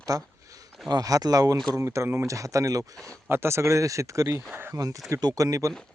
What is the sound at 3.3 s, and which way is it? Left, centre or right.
Speech, right.